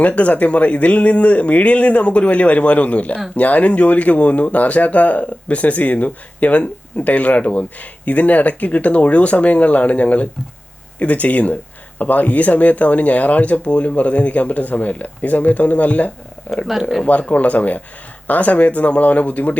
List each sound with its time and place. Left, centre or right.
0.2 s speech: left